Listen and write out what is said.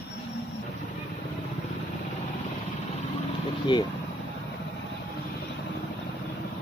โอเค